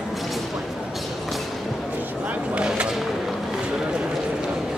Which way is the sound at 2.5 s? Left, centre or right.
Right.